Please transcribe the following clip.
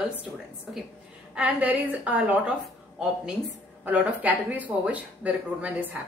Students. Okay, and there is a lot of openings, a lot of categories for which the recruitment is happening.